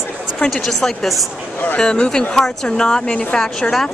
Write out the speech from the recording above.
It's printed just like this. The moving parts are not manufactured.